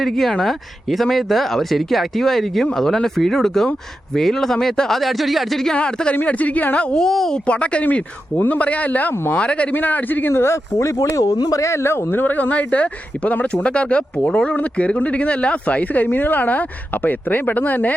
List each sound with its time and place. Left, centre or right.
0.0 s speech: centre
5.7 s speech: centre
6.2 s speech: left
6.9 s speech: centre
7.3 s speech: left
9.7 s speech: left
10.3 s speech: left
11.6 s speech: left